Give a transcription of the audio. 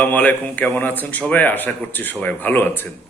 আসসালামু আলাইকুম, কেমন আছেন সবাই? আশা করছি সবাই ভালো আছেন।